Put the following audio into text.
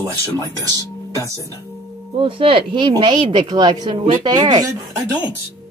Collection like this. That's it. Well, shit, he made the collection with Eric. Maybe I don't.